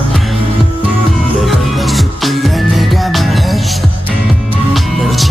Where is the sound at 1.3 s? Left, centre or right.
Centre.